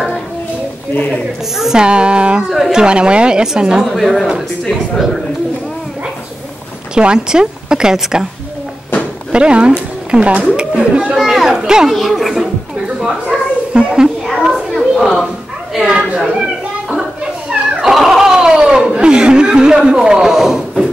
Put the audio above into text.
So, do you want to wear it? Yes or no? Do you want to? Okay, let's go. Put it on. Come back. Go. Bigger boxes. Oh, beautiful.